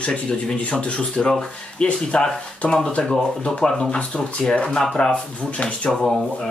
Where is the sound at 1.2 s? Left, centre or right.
Centre.